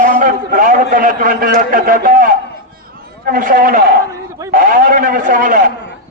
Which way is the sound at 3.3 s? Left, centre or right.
Right.